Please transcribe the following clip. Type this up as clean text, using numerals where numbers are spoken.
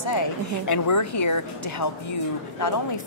And we're here to help you not only